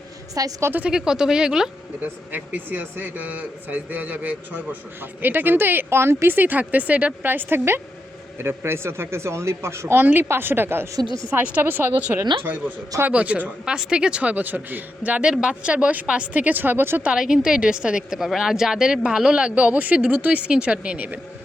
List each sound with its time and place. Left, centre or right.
0.4 s a woman's voice: right
0.9 s speech: centre
2.3 s a man's voice: right
10.0 s a man's voice: right
11.3 s a man's voice: right
17.0 s speech: centre